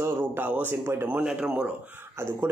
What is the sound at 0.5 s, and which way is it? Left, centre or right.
Speech, right.